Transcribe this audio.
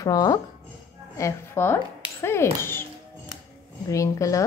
Frog. F for fish. Green color.